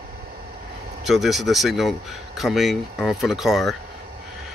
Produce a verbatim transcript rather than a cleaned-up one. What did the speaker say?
So this is the signal coming um, from the car.